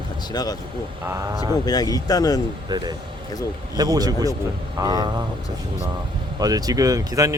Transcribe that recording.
다 지나가지고 지금은 그냥 일단은 네네. 계속 이 일을 하려고 해보시고 싶은. 아, 예, 그러시구나. 맞아요. 지금 기사님.